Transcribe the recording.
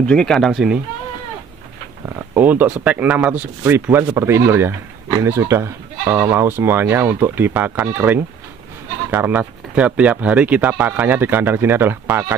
Kunjungi kandang sini. Nah, untuk spek 600 ribuan seperti ini lur ya. Ini sudah mau semuanya untuk dipakan kering, karena setiap hari kita pakannya di kandang sini adalah pakan.